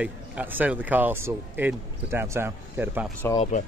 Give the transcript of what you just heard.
At the Sail of the Castle in the downtown Kato Paphos Harbour.